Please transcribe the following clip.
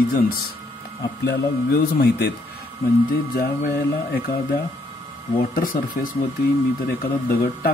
Reasons आपल्याला waves माहिती आहेत. म्हणजे ज्या वेळेला एखाद्या वॉटर सरफेसवरती मी जर एखादा दगड टाक.